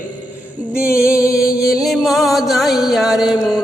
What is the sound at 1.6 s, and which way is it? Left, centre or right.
Chant, centre.